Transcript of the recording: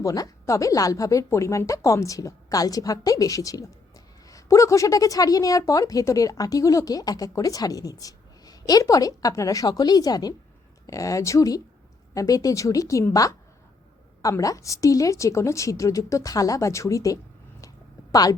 না, তবে লাল ভাবের পরিমাণটা কম ছিল, কালচে ভাগটাই বেশি ছিল। পুরো খোসাটাকে ছাড়িয়ে নেওয়ার পর ভেতরের আটিগুলোকে এক এক করে ছাড়িয়ে নিচ্ছি। এরপরে আপনারা সকলেই জানেন ঝুড়ি, বেতে ঝুড়ি কিংবা আমরা স্টিলের যে কোনো ছিদ্রযুক্ত থালা বা ঝুড়িতে পাল্প।